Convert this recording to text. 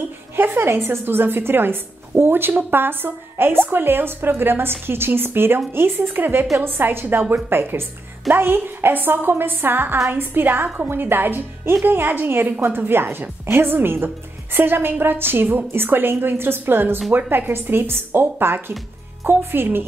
Referências dos anfitriões. O último passo é escolher os programas que te inspiram e se inscrever pelo site da Worldpackers. Daí é só começar a inspirar a comunidade e ganhar dinheiro enquanto viaja. Resumindo, seja membro ativo, escolhendo entre os planos Worldpackers Trips ou PAC. Confirme.